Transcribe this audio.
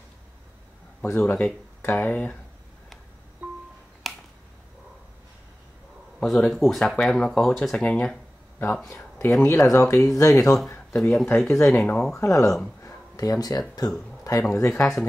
Mặc dù là cái củ sạc của em nó có hỗ trợ sạc nhanh nhá. Đó, thì em nghĩ là do cái dây này thôi, tại vì em thấy cái dây này nó khá là lởm, thì em sẽ thử thay bằng cái dây khác xem.